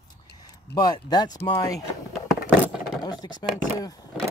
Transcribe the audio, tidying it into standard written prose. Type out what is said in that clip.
But that's my most expensive.